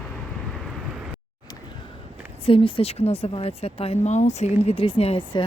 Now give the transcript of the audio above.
Це містечко називається Тайнмаус, і він відрізняється.